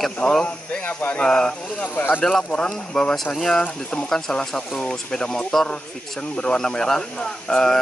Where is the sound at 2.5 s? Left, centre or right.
Centre.